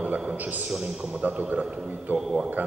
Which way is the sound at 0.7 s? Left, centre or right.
Centre.